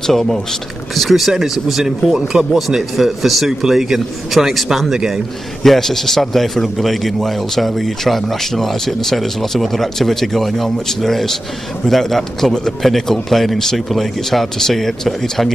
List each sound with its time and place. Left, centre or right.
0.0 s a man's voice: centre
5.6 s a man's voice: centre